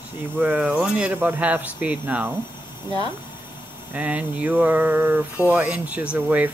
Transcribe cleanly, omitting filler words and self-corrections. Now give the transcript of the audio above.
See, we're only at about half speed now. Yeah. And you're 4 inches away.